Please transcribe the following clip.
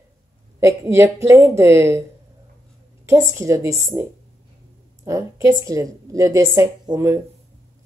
Fait qu'il y a plein de... Qu'est-ce qu'il a dessiné? Hein? Qu'est-ce qu'il a... Le dessin au mur.